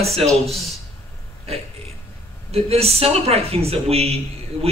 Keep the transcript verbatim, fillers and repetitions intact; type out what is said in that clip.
Ourselves, uh, that celebrate things that we, we.